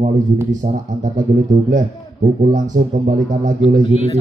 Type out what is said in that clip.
Oleh Zuni di sana, angkat lagi oleh Doble, pukul langsung, kembalikan lagi oleh Zuni di